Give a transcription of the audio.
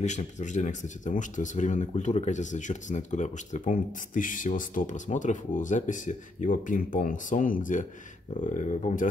Личное подтверждение, кстати, тому, что современная культура катится черт знает куда, потому что, по-моему, тысяч всего 100 просмотров у записи его Ping Pong Song, где, помните,